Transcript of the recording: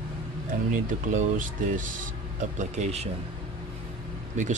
And we need to close this application because